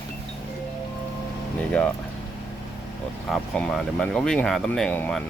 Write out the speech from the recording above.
นี่ก็ กดพับเข้ามาเดี๋ยวมันก็วิ่งหาตำแหน่งของมัน